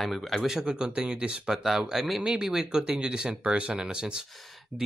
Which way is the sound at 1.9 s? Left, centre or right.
Centre.